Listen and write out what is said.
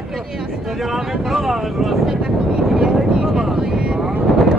My to děláme pro vás vlastně. Takový hvězdy, že to je.